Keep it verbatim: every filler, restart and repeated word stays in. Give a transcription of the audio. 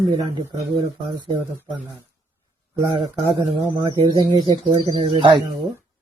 మీలాంటి ప్రభువుల పాదసేవ తప్ప అన్నాడు. అలాగ కాదనుమా, మాకు ఏ విధంగా అయితే కోరిక నెరవేర్చినావో.